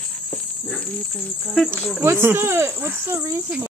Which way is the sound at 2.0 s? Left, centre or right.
Right.